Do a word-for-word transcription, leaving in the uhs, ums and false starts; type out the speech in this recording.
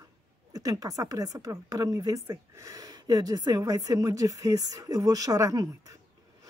Eu tenho que passar por essa prova para me vencer. Eu disse: Senhor, vai ser muito difícil, eu vou chorar muito.